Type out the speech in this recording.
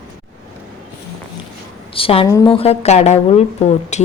சண்முகக் கடவுள் போற்றி.